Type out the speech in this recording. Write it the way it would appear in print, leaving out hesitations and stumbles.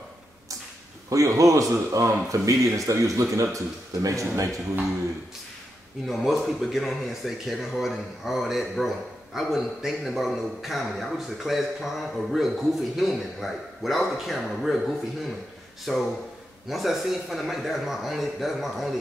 Who was the comedian and stuff you was looking up to that made you who you is? You know, most people get on here and say Kevin Hart and all that, bro. I wasn't thinking about no comedy. I was just a class clown, a real goofy human. Like, without the camera, a real goofy human. So once I seen Funny Mike, that was my only.